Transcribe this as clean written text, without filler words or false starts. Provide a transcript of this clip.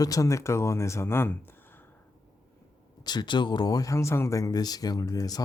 효천내과의원에서는 질적으로 향상된 내시경을 위해서